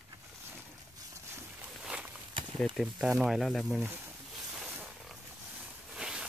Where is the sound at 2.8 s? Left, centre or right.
Centre.